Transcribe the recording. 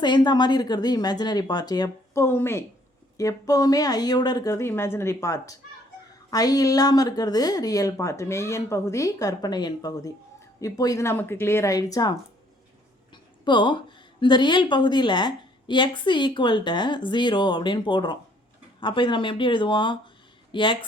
சேர்ந்த மாதிரி இருக்கிறது இமேஜினரி பார்ட். எப்போவுமே எப்போவுமே ஐயோட இருக்கிறது இமேஜினரி பார்ட், ஐ இல்லாமல் இருக்கிறது ரியல் பார்ட். மெய்யெண் பகுதி, கற்பனை எண் பகுதி. இப்போது இது நமக்கு கிளியர் ஆயிடுச்சா? இப்போது இந்த ரியல் பகுதியில் X equal to 0 அப்படின்னு போடுறோம். அப்போ இது நம்ம எப்படி எழுதுவோம்? எக்ஸ்.